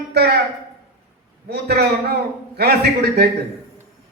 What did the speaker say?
ಮೂತ್ರವನ್ನು ಕಲಸಿ ಕುಡಿತಾ ಇದ್ದೇನೆ.